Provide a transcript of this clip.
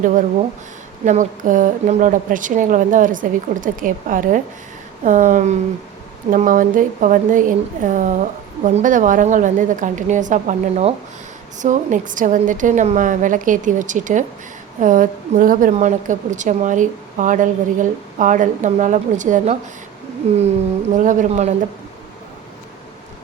வருவோம். நமக்கு நம்மளோட பிரச்சனைகளை வந்து அவர் செவி கொடுத்து கேட்பார். நம்ம வந்து இப்போ வந்து 9 வாரங்கள் வந்து இதை கண்டினியூஸாக பண்ணணும். ஸோ நெக்ஸ்ட்டு வந்துட்டு நம்ம விளக்கேத்தி வச்சுட்டு முருகப்பெருமானுக்கு பிடிச்ச மாதிரி பாடல் வரிகள், பாடல் நம்மளால் முடிஞ்சதுன்னா முருகப்பெருமான் வந்து.